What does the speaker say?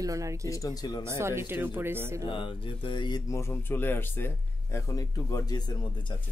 না আর কি, স্টোন ছিল না, সলিডের উপরে ছিল। আর যেহেতু ঈদ মৌসুম চলে আসছে, এখন একটু গর্জিয়াসের মধ্যে চাচ্ছে।